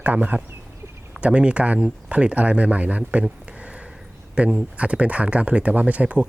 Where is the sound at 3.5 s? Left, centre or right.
Right.